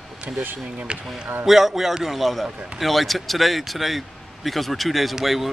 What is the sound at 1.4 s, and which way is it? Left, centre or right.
Speech, centre.